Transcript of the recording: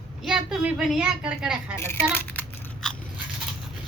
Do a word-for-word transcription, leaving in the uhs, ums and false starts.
या तुम्ही पण या कडकड्या खायला, चला.